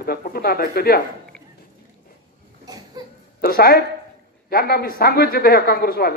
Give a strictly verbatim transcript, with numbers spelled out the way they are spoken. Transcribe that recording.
कुठून आलाय, कधी आला? तर साहेब, यांना मी सांगू इच्छितो, ह्या काँग्रेसवाल्या.